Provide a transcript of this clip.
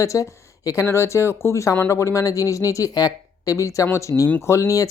এখানে রয়েছে খুবই সামান্য পরিমাণে জিনিস নিয়েছি, 1 টেবিল চামচ নিমখোল নিয়েছি।